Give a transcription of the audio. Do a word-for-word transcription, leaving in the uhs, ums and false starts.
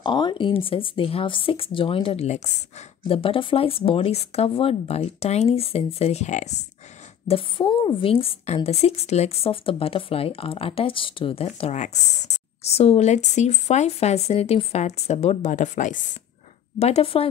All insects, they have six jointed legs. The butterfly's body is covered by tiny sensory hairs. The four wings and the six legs of the butterfly are attached to the thorax. So let's see five fascinating facts about butterflies. Butterfly.